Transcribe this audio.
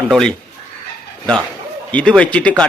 കണ്ടോളി, ഇതാ ഇത് വെച്ചിട്ട്.